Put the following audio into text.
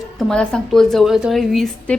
तुम्हाला सांगतो, जवळजवळ 20 ते